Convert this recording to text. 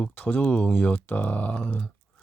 토종이었다.